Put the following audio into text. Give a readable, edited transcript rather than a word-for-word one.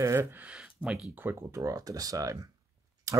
Mikey Quick will throw off to the side. All